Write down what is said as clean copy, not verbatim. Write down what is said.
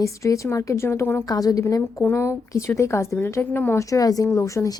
Stretch মার্কের জন্য তো কোনো কাজও দিবে না এবং কোনো কিছুতেই কাজ দেবে না। এটা একটা ময়শ্চারাইজিং লোশন হিসেবে।